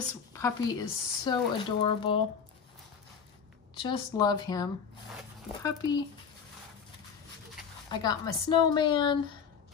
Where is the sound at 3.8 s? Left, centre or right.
Centre.